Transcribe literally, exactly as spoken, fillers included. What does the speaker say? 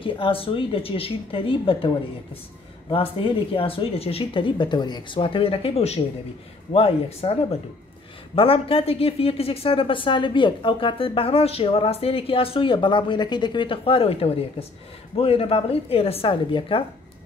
ئاسۆیی دەکێشین تەریب بە تەوەرەی x. ڕاستە هێلێکی ئاسۆیی دەکێشین تەریب بە تەوەرەی x، واتە وێنەکەی بەو شێوەیە دەبی y یەکسانە بە دوو. بەڵام کاتێک f x یەکسانە بە سالب یەک، ئەو کاتە بە هەمان شێوە ڕاستە هێلێکی ئاسۆییە، بەڵام وێنەکەی دەکەوێتە خوارەوەی تەوەرەی x. بۆ وێنە با بڵێین ئێرە سالب یەکە.